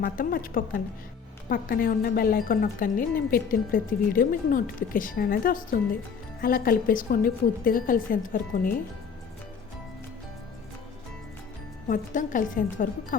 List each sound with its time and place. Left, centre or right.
0.0 s speech: left
11.9 s speech: left